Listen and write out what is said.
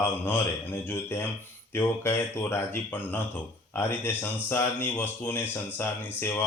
ન રહે અને જો તેમ તેઓ કહે તો રાજી પણ ન થવું. આ રીતે સંસારની વસ્તુઓને સંસારની સેવા.